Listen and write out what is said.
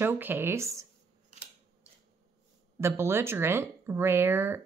Showcase, the Belligerent, rare,